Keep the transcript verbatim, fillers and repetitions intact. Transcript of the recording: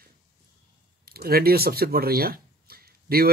ரெண்டையும் சப்ஸ்டிட் பண்ணுறீங்க. Dy.